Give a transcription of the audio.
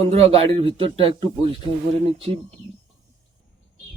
বন্ধুরা, গাড়ির ভিতরটা একটু পরিষ্কার করে নিচ্ছি।